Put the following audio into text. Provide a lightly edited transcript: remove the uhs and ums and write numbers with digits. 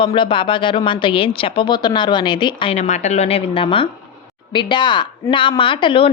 బాబాగారు మనతో ఏం చెప్పబోతున్నారు అనేది ఆయన మాటల్లోనే విందామా? బిడ్డా, నా మాటలు.